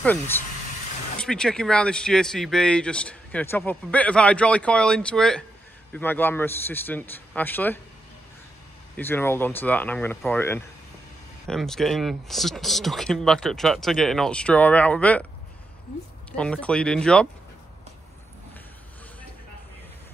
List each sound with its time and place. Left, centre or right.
0.0 s speech: centre
8.9 s speech: centre
16.3 s speech: centre